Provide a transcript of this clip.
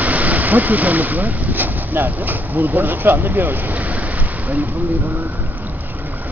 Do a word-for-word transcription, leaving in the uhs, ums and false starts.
Kaç ocağımız var? Nerede? Burada. Burada şu anda bir ocak. Alihan Bey bana.